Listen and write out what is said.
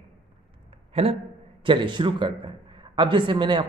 है ना। चलिए शुरू करते हैं। अब जैसे मैंने।